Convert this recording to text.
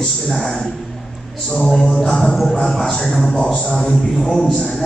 Eskwelahan. So, dapat po papasar naman po ako sa UP noon, sana.